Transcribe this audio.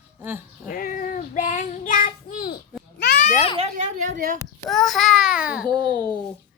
อ่ะ แบงยักษ์นี่ เดี๋ยวเดี๋ยวเดี๋ยวเดี๋ยวเดี๋ยว โอ้โห โอ้โห